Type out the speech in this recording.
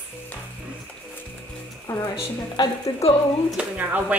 Oh no, I should have added the gold. I'll wait.